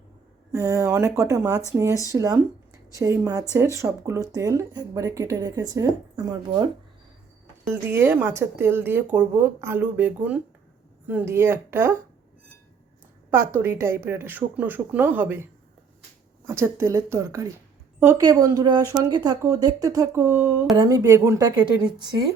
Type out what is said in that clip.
অনেক কটা মাছ নিয়ে এসেছিলাম, সেই মাছের সবগুলো তেল একবারে কেটে রেখেছে আমার বর। তেল দিয়ে, মাছের তেল দিয়ে করব আলু বেগুন দিয়ে একটা পাতুরি টাইপের, একটা শুকনো শুকনো হবে মাছের তেলের তরকারি। ওকে বন্ধুরা, সঙ্গে থাকো, দেখতে থাকো। আর আমি বেগুনটা কেটে নিচ্ছি।